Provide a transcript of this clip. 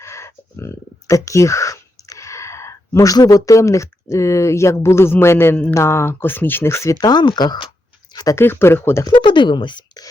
Таких, можливо, темних, як були в мене на космічних світанках, в таких переходах. Ну, подивимось.